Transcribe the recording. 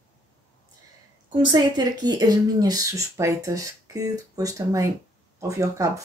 Comecei a ter aqui as minhas suspeitas, que depois também, ao fim e ao cabo,